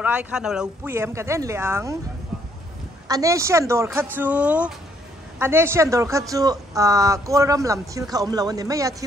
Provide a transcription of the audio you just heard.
Ai khan alo pui em kan en leh ang. An Asian dawr kha chu Kawlram lam thil kha awm lo ani mai a thil.